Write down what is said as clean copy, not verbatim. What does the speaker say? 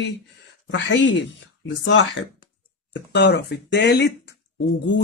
رحيل لصاحب الطرف الثالث، وجود.